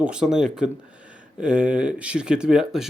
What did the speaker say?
90'a yakın şirketi ve yaklaşık